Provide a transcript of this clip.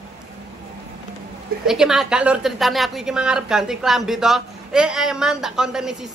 Iki magak, Lur, ceritane aku iki mang arep ganti klambi to. Eman tak konten.